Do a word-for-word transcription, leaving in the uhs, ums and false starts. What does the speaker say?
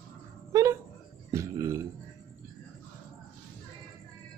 Mana?